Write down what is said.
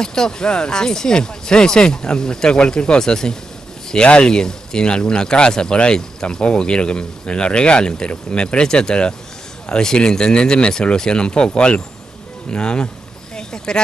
Claro, sí, hasta cualquier cosa, sí. Si alguien tiene alguna casa por ahí, tampoco quiero que me la regalen, pero que me preste hasta a ver si el intendente me soluciona un poco algo, nada más.